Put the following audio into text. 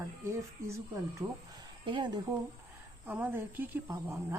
F is equal to, এখানে দেখুন আমাদের কি কি পাবো আমরা।